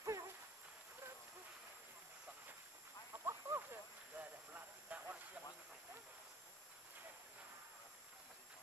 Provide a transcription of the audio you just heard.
А похоже. Да, да, он.